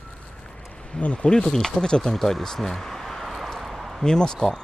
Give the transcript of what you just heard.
なんか降りるときに引っ掛けちゃったみたいですね。見えますか？